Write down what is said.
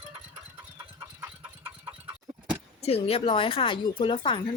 ถึงเรียบร้อยค่ะ อยู่คนละฝั่งถ